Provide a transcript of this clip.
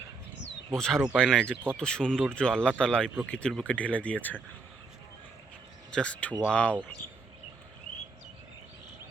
বোঝার উপায় নাই যে কত সৌন্দর্য আল্লাহ তাআলা এই প্রকৃতির বুকে ঢেলে দিয়েছে। Just wow.